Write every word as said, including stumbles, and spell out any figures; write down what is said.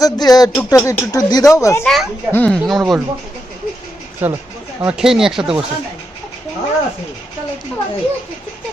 দিয়ে টুকটাক একটু একটু দিয়ে দাও ব্যাস। হুম হুম, আমরা বসবো, চলো আমরা খেয়ে নি একসাথে বসে। কি হচ্ছে? চুপচাপ।